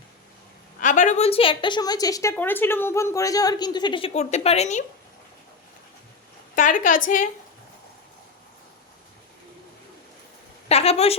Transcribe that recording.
আবারও বলছি, একটা সময় চেষ্টা করেছিল মুভ অন করে যাওয়ার, কিন্তু সেটা সে করতে পারেনি। তার কাছে টাকা পয়সা।